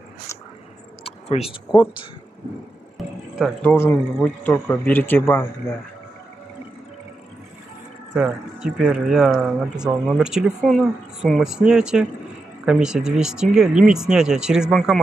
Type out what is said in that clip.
То есть код. Так, должен быть только Береке банк, да. Так, теперь я написал номер телефона, сумма снятия, комиссия 200 тенге, лимит снятия через банкомат.